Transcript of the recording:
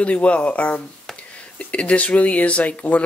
Really well. This really is like one